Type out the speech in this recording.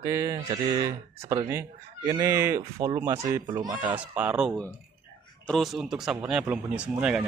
Oke, jadi seperti ini. Ini volume masih belum ada separuh. Terus untuk subwoofernya belum bunyi semuanya kayaknya.